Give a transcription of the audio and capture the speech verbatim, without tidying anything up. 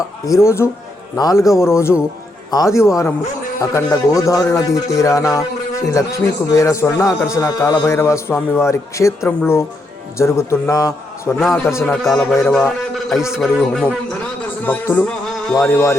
ఈరోజు నాలుగవ రోజు ఆదివారం అఖండ గోదావరి నదీ తీరాన శ్రీ లక్ష్మీ కుబేర స్వర్ణాకర్షణ కాలభైరవ స్వామి వారి క్షేత్రంలో జరుగుతున్న స్వర్ణాకర్షణ కాలభైరవ ఐశ్వర్య హోమం. భక్తులు వారి వారి.